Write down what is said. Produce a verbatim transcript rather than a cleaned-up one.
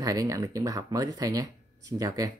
Thầy để nhận được những bài học mới tiếp theo nhé. Xin chào các em.